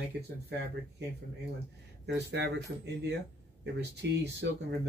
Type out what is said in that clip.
Blankets and fabric came from England. There was fabric from India. There was tea, silk, and.